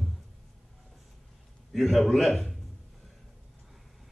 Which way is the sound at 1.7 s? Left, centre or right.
Centre.